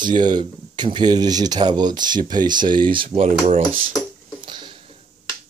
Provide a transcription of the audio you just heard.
Your computers, your tablets, your PCs, whatever else.